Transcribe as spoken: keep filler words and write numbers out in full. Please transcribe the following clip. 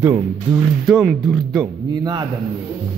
Дурдом, дурдом. Не надо мне.